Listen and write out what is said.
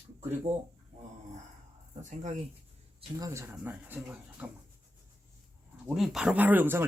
그리고 생각이 잘 안 나요. 생각이 잠깐만. 우리는 바로바로 영상을.